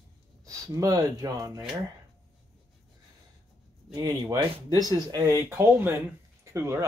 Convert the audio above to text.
Smudge on there. Anyway, this is a Coleman cooler.